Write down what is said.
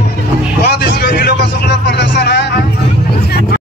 बहुत इन लोग का सुंदर प्रदर्शन है।